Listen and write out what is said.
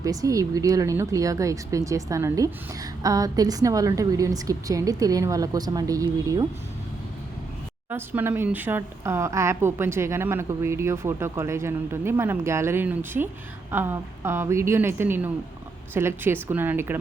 చెప్పేసి ఈ వీడియోలో నేను క్లియర్గా ఎక్స్ప్లెయిన్ చేస్తానండి. తెలిసిన వాళ్ళు ఉంటే వీడియోని స్కిప్ చేయండి, తెలియని వాళ్ళ కోసం అండి ఈ వీడియో. ఫస్ట్ మనం InShot app open చేయగానే మనకు video, photo, collage అని ఉంటుంది. మనం గ్యాలరీ నుంచి వీడియోని అయితే నేను సెలెక్ట్ చేసుకున్నానండి. ఇక్కడ.